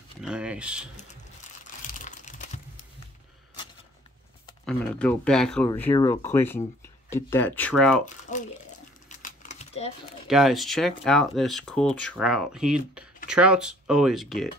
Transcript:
Nice. I'm going to go back over here real quick and get that trout. Oh, yeah. Definitely. Guys, check out this cool trout. Trouts always get.